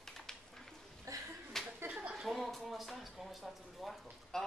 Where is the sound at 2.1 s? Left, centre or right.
Centre.